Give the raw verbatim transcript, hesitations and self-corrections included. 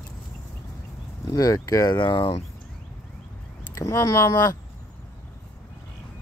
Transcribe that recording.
Look at um. Come on, Mama.